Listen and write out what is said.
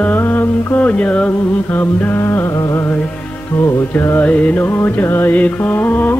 งก็ยังทำได้ โทษใจน้อใจของ